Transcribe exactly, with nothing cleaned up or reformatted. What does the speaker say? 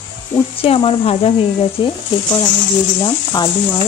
উচ্ছে আমার ভাজা হয়ে গেছে। এরপর আমি দিয়ে দিলাম আলু আর।